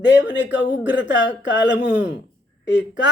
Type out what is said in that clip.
దేవుని యొక్క ఉగ్రత కాలము. ఈ.